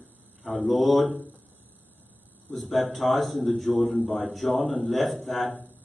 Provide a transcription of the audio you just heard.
Our Lord was baptized in the Jordan by John and left that.